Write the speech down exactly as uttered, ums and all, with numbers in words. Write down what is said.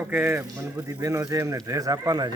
કે મનબુદ્ધિ બહેનો છે, એમને ડ્રેસ આપવાના છે.